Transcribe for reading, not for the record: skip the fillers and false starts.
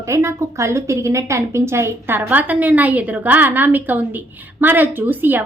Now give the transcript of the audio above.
నాకు కళ్ళు తిరిగినట్టు అనిపించాయి. తర్వాత నేను నా ఎదురుగా అనామిక ఉంది. మరి చూసి.